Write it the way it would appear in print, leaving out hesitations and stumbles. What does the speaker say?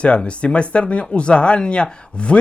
Майстерня узагальнення.